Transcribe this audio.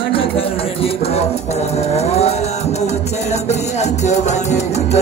(no speech)